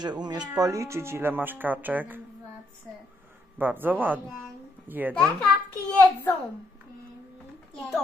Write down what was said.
Że umiesz policzyć, ile masz kaczek. 1, 2, 3. Bardzo ładnie. Jeden. Te kaczki jedzą. I to.